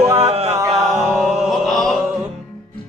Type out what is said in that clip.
เก่า